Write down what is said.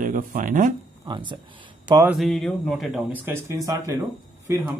जाएगा final answer. Pause the video, note it down, इसका screenshot ले लो, फिर हम।